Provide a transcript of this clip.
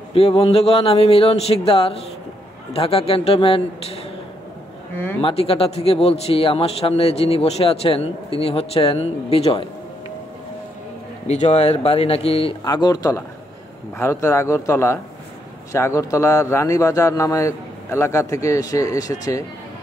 প্রিয় বন্ধুগণ, আমি মিলন শিকদার, ঢাকা ক্যান্টনমেন্ট মাটিকাটা থেকে বলছি। আমার সামনে যিনি বসে আছেন তিনি হচ্ছেন বিজয়। বিজয়ের বাড়ি নাকি আগরতলা, ভারতের আগরতলা। সে আগরতলা রানীবাজার নামে এলাকা থেকে সে এসেছে।